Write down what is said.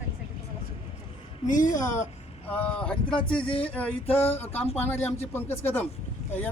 मी हरिद्राचे जे इथं काम पाहणारे आमचे पंकज कदम.